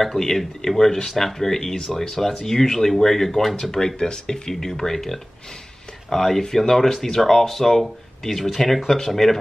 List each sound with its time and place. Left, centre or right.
0.0 s speech: centre
3.7 s speech: left